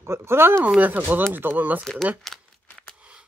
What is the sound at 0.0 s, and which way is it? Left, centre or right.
Speech, right.